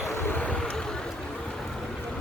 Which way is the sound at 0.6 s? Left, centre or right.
Centre.